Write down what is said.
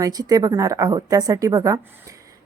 ते बघणार आहोत. त्यासाठी बघा.